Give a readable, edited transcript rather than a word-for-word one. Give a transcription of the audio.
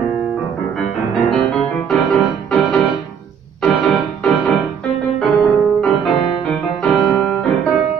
(no speech)